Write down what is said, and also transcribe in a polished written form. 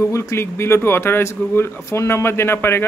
Google, click below to authorize Google, phone number देना पड़ेगा।